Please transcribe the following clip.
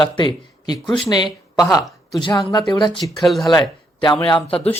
लागते की कृष्णे, पहा, तुझ्या अंगणात एवढा चिखल झालाय, त्यामुळे आमचा दुष्ट.